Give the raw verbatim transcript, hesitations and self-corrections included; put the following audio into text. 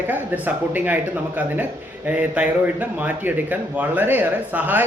ഇത് സപ്പോർട്ടിംഗ് ആയിട്ട് നമുക്കതിനെ തൈറോയിഡിനെ മാറ്റിയെടുക്കാൻ വളരെയേറെ സഹായ.